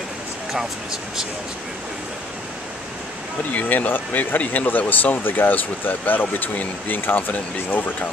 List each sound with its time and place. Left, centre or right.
3.5 s speech: left